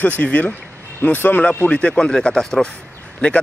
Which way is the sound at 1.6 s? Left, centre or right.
Left.